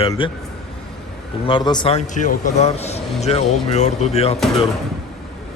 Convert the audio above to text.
Geldi. Bunlar da sanki o kadar ince olmuyordu diye hatırlıyorum.